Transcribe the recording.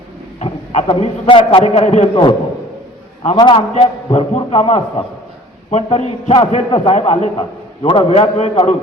आता मी सुद्धा कार्यकारी अभियंता होतो. आम्हाला आमच्या भरपूर कामं असतात, पण तरी इच्छा असेल तर साहेब आले का एवढा वेळात वेळ काढून.